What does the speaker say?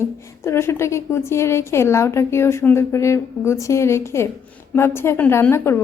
তো রসুনটাকে কুচিয়ে রেখে লাউটাকেও সুন্দর করে গুছিয়ে রেখে ভাবছি এখন রান্না করব।